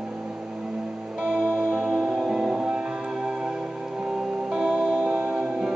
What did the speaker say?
(no speech)